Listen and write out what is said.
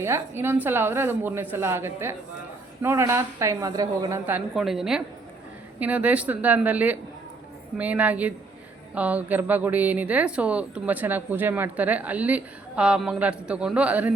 ಇನ್ನೊಂದು ಸಲ ಹೋದರೆ ಅದು ಮೂರನೇ ಸಲ ಆಗುತ್ತೆ. ನೋಡೋಣ, ಟೈಮ್ ಆದರೆ ಹೋಗೋಣ ಅಂತ ಅಂದ್ಕೊಂಡಿದ್ದೀನಿ. ಇನ್ನು ದೇವಸ್ಥಾನದಲ್ಲಿ ಮೇನಾಗಿ ಗರ್ಭಗುಡಿ ಏನಿದೆ, ಸೊ ತುಂಬ ಚೆನ್ನಾಗಿ ಪೂಜೆ ಮಾಡ್ತಾರೆ. ಅಲ್ಲಿ ಮಂಗಳಾರತಿ ತೊಗೊಂಡು ಅದರಿಂದ.